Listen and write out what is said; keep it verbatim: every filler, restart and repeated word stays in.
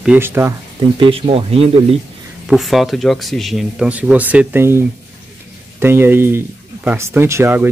Peixe tá, tem peixe morrendo ali por falta de oxigênio. Então, se você tem, tem aí bastante água.